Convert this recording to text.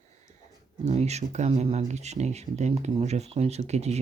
No i szukamy magicznej siódemki. Może w końcu kiedyś.